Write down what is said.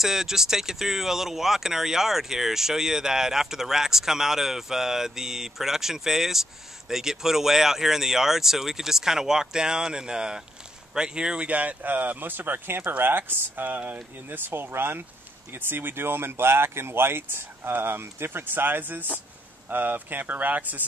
To just take you through a little walk in our yard here, show you that after the racks come out of the production phase, they get put away out here in the yard, so we could just kind of walk down and right here we got most of our camper racks in this whole run. You can see we do them in black and white, different sizes of camper racks. This